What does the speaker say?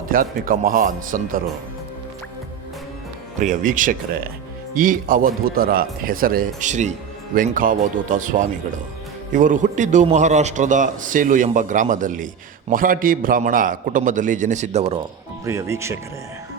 ಆಧ್ಯಾತ್ಮಿಕ ಮಹಾನ್ ಸಂತರು. ಪ್ರಿಯ ವೀಕ್ಷಕರೇ, ಈ ಅವಧೂತರ ಹೆಸರೇ ಶ್ರೀ ವೆಂಕಾವಧೂತ ಸ್ವಾಮಿಗಳು. ಇವರು ಹುಟ್ಟಿದ್ದು ಮಹಾರಾಷ್ಟ್ರದ ಸೇಲು ಎಂಬ ಗ್ರಾಮದಲ್ಲಿ ಮರಾಠಿ ಬ್ರಾಹ್ಮಣ ಕುಟುಂಬದಲ್ಲಿ ಜನಿಸಿದ್ದವರು. ಪ್ರಿಯ ವೀಕ್ಷಕರೇ.